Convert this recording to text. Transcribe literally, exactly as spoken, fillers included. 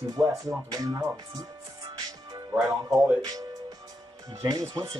West. We don't have to random that off. It's nice. Right on, called it. Jameis Winston.